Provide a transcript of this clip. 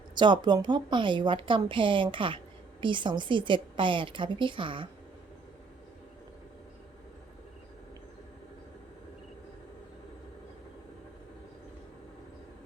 จอบหลวงพ่อไปวัดกำแพงค่ะ ปี 2478 ค่ะพี่ๆขา